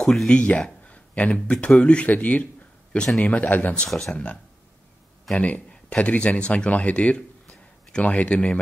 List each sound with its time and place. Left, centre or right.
0.0 s speech: centre
0.3 s speech: centre
5.4 s speech: left
7.2 s a sound: centre
8.0 s speech: left